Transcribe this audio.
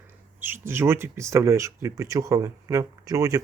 Що ти животик підставляєш, щоб тобі почухали? Да? Животик.